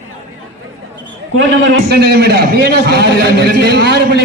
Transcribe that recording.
Code number 2 நிமிடம். 6 6.